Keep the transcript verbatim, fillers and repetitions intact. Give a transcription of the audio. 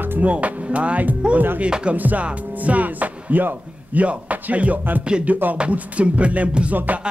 Bon, aïe, on arrive comme ça. Yes, yo, yo, aïe, yo, un pied dehors, boots, Timberland, blouson.